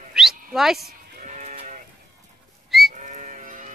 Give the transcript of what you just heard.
Lice.